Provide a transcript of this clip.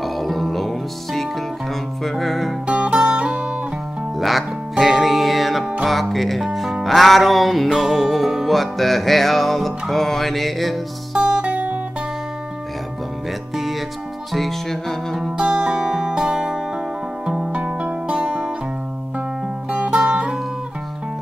All alone seeking comfort, like a penny in a pocket. I don't know what the hell the point is. Have I met the expectation?